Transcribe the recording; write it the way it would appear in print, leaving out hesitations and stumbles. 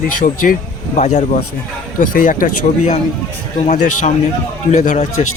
সবজির বাজার বসে। তো সেই একটা ছবি আমি তোমাদের সামনে তুলে ধরার চেষ্টা।